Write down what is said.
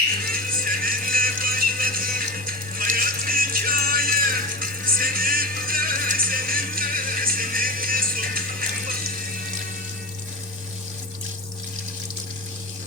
Seninle başladı hayat hikayem. Seninle, seninle, seninle son.